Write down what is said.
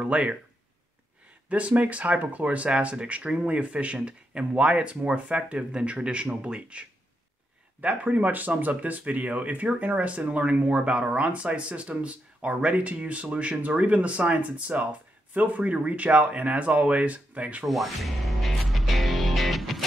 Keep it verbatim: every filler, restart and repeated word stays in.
Layer. This makes hypochlorous acid extremely efficient and why it's more effective than traditional bleach. That pretty much sums up this video. If you're interested in learning more about our on-site systems, our ready-to-use solutions, or even the science itself, feel free to reach out, and as always, thanks for watching.